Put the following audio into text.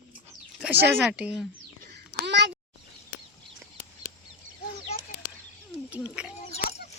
कशासाठी?